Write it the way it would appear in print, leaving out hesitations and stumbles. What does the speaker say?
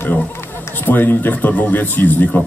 Jo. Spojením těchto dvou věcí vznikla.